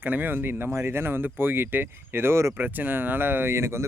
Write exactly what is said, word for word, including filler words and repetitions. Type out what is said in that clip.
ஏற்கனவே வந்து இந்த மாதிரி தானே வந்து போய்கிட்டு ஏதோ ஒரு பிரச்சனைனால எனக்கு வந்து.